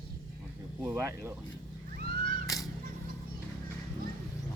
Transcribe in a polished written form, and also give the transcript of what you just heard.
มันจะพูดไว้แล้ว.